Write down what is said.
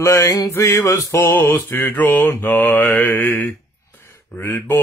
Length he was forced to draw nigh.